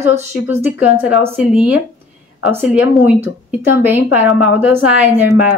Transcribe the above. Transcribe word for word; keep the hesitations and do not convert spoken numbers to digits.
Outros tipos de câncer auxilia, auxilia muito. E também para o mal de Alzheimer,